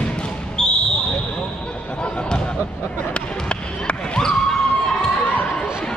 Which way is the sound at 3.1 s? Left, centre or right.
Left.